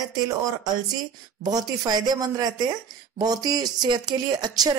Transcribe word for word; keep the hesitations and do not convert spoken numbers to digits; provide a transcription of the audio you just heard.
तिल और अलसी बहुत ही फायदेमंद रहते हैं, बहुत ही सेहत के लिए अच्छे।